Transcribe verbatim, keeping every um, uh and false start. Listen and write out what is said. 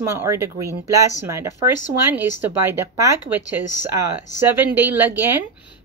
Or the green plasma. The first one is to buy the pack, which is a seven day login.